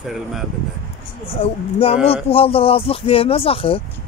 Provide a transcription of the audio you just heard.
Verilməlidir. Məmur bu halda razılıq verməz axı.